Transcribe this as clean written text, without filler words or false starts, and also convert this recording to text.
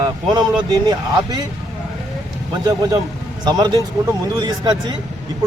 కోణంలో దీన్ని ఆపి కొంచెం కొంచెం సమర్థించుకుంటూ ముందుకు తీసుకొచ్చి ఇప్పుడు.